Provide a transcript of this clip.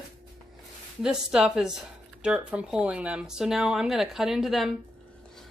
This stuff is dirt from pulling them. So now I'm going to cut into them.